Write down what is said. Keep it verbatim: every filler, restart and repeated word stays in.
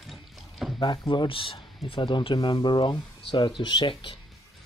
backwards, if I don't remember wrong, so I have to check.